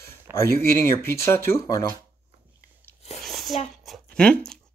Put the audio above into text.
Are you eating your pizza too or no? Yeah.